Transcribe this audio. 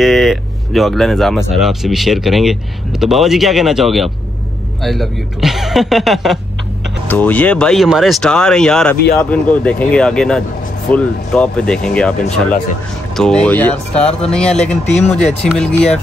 ये जो अगला निज़ाम है सारा आपसे भी शेयर करेंगे। तो बाबा जी क्या कहना चाहोगे आप? I love you too. तो ये भाई हमारे स्टार हैं यार, अभी आप इनको देखेंगे आगे ना फुल टॉप पे देखेंगे आप इंशाल्लाह से। तो ये यार स्टार तो नहीं है, लेकिन टीम मुझे अच्छी मिल गई है।